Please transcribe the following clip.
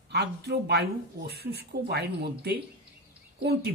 আর্দ্র বায়ু ও শুষ্ক বায়ুর মধ্যে কোনটি?